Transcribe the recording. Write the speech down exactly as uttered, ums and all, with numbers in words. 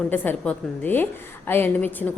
సరిపోతుంది. ఆ ఎండుమిర్చిని.